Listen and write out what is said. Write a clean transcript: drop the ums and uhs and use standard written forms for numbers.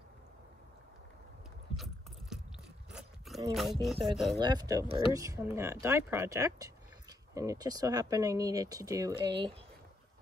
Anyway, these are the leftovers from that dye project, and it just so happened I needed to do a